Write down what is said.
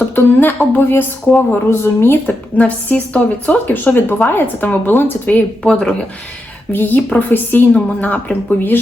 Тобто не обов'язково розуміти на всі 100%, що відбувається там в оболонці твоєї подруги, в її професійному напрямку, в її.